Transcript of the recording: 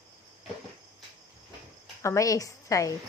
เอาไม้เอกใส่